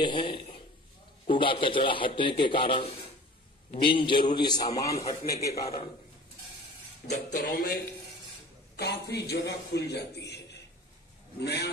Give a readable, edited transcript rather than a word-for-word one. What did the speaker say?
हैं। कूड़ा कचरा हटने के कारण, बिन जरूरी सामान हटने के कारण दफ्तरों में काफी जगह खुल जाती है। नया।